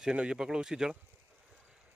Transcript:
ये पकड़ो उसकी जड़।